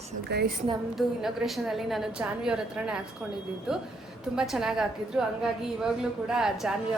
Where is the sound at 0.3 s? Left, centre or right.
Right.